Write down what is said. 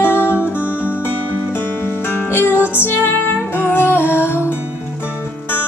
It'll turn around.